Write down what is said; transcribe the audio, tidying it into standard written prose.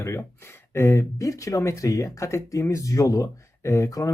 yarıyor? 1 kilometreyi kat ettiğimiz yolu kronometre